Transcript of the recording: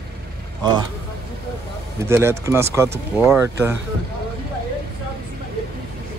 Ó, vidro elétrico nas quatro portas.